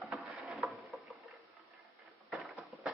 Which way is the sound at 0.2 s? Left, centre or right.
Centre.